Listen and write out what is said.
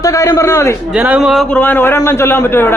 കാര്യം പറഞ്ഞാൽ മതി. ജനാഭിമുഖ കുർബാന ഒരെണ്ണം ചൊല്ലാൻ പറ്റുമോ ഇവിടെ?